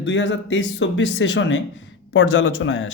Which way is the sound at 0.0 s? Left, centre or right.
Left.